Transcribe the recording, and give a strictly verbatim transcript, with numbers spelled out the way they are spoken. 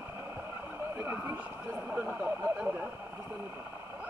Like a fish, just put on the top, not under, just on the top.